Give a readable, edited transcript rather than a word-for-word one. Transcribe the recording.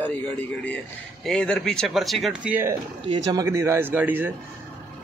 प्यारी गाड़ी खड़ी है। ये इधर पीछे पर्ची कटती है, ये चमक नहीं रहा इस गाड़ी से।